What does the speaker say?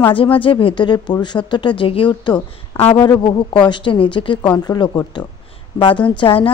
মাঝে মাঝে ভেতরের পুরুষত্বটা জেগে উঠত, আবারও বহু কষ্টে নিজেকে কন্ট্রোলও করত। বাঁধন চায় না।